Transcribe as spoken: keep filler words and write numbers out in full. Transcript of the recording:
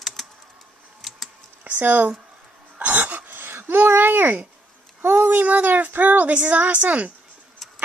So, oh, more iron! Holy mother of pearl, this is awesome!